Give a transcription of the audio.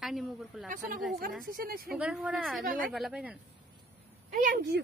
आंनि मबाइलखौ लाफानो हगारा हगारा लेवार बालाबायगोन। आं गियो।